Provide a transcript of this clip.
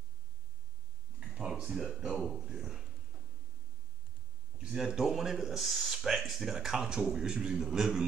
You can probably see that door over there. You see that door, my nigga? That's space. They got a couch over here. She was in the living